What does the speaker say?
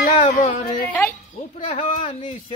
উপরে হাওয়া নিচে।